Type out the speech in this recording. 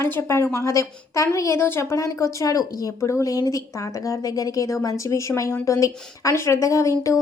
అని చెప్పాడు మహాదేవ్. తండ్రి ఏదో చెప్పడానికి వచ్చాడు, ఎప్పుడూ లేనిది తాతగారి దగ్గరికి ఏదో మంచి విషయం అయి ఉంటుంది అని శ్రద్ధగా వింటూ.